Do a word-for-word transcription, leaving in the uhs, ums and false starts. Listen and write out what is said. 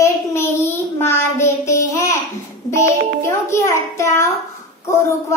पेट में ही मार देते हैं। बेटियों की हत्या को रुकवा।